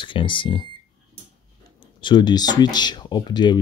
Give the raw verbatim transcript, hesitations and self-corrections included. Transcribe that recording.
You can see. So the switch up there.